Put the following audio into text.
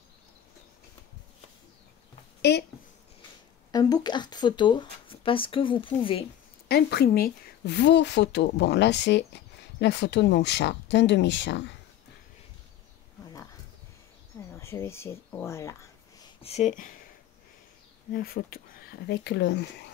Et un book art photo, parce que vous pouvez imprimer vos photos. Bon, là, c'est la photo de mon chat, d'un de mes chats. Voilà. Alors, je vais essayer. Voilà. C'est la photo avec le...